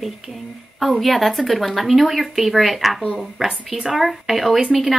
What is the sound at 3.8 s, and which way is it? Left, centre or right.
Speech, centre.